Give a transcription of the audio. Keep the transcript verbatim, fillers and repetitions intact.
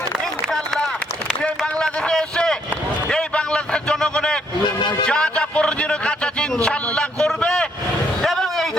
ইনশাল্লাহ সে বাংলাদেশে এসে এই বাংলাদেশের জনগণের যা যা প্রয়োজনীয় কাজ আছে ইনশাল্লাহ করবে এবং এই।